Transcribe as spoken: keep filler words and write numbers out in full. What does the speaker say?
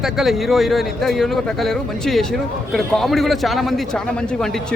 తగ్గలే. Hero, heroine ఇద్దరు heroine కూడా తగ్గలేరు, మంచిగా చేసారు. ఇక్కడ కామెడీ కూడా చాలా మంది చాలా మంచిగా పండించారు.